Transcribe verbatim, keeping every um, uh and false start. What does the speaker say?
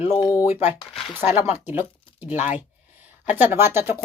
โรยไปลูกชายเรามากินแล้วกินหลาย คันสันว่าจะเจ้า